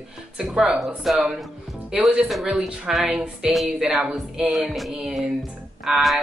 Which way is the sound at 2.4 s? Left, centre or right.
Centre.